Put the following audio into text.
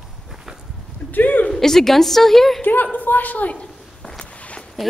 Dude! Is the gun still here? Get out the flashlight.